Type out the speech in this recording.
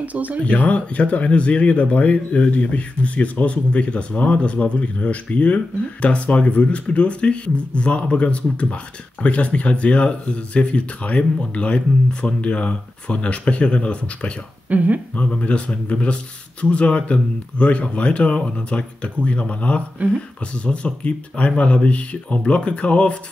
Und so sind? Ja, ich hatte eine Serie dabei, die habe ich, müsste ich jetzt raussuchen, welche das war. Das war wirklich ein Hörspiel. Das war gewöhnungsbedürftig, war aber ganz gut gemacht. Aber ich lasse mich halt sehr, sehr viel treiben und leiten von der Sprecherin oder vom Sprecher. Na, wenn mir das zusagt, dann höre ich auch weiter und dann sage ich, da gucke ich nochmal nach, was es sonst noch gibt. Einmal habe ich En Bloc gekauft.